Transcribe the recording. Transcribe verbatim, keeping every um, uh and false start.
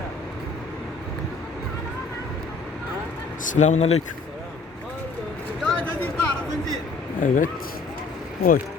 Selamun aleyküm. Evet. Oy.